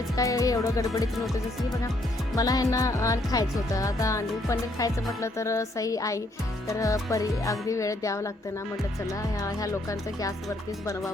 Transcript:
काय एवढं गडबडीत नव्हतं. जसं की बघा, मला ह्यांना खायचं होतं. आता अंडी पनीर खायचं म्हटलं तर सई आई तर परी अगदी वेळेत द्यावं लागतं ना. म्हटलं चला, ह्या ह्या लोकांचं गॅसवरतीच बनवावं.